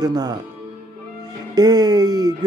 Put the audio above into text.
Ey.